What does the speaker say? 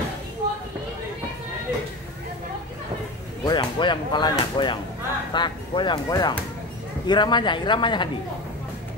Goyang, goyang kepalanya, goyang. Tak, goyang, goyang. Iramanya, iramanya Hadi.